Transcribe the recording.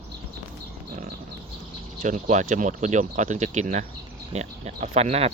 จนกว่าจะหมดคุณโยมเขาถึงจะกินนะ เนี่ยเอาฟันหน้า